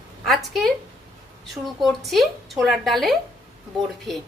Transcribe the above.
আজকে শুরু করছি ছোলার ডালের বরফি।